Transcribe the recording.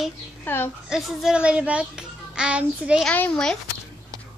Hello. This is Little Ladybug, and today I am with.